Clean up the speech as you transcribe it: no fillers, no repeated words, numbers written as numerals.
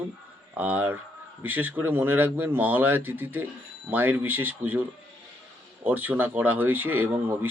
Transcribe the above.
আর বিশেষ করে মনে রাখবেন, মহালয়া তিথিতে মায়ের বিশেষ পুজোর অর্চনা করা হয়েছে এবং।